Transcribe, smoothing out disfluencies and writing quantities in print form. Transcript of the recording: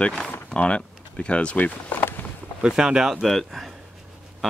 On it, because we found out that